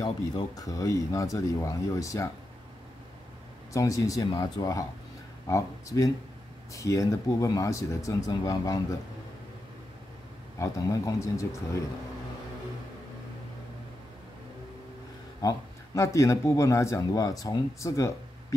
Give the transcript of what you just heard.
标笔都可以。那这里往右下，中心线把它抓好。好，这边填的部分把它写的正正方方的，好，等分空间就可以了。好，那点的部分来讲的话，从这个。